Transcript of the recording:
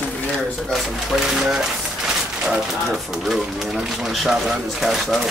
Souvenirs. I got some praying mats. I got the drip for real, man. I just went shopping. I just cashed out.